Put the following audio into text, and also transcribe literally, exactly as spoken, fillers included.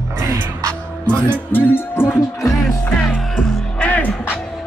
Maar geen jullie broken glass. Hey, hey.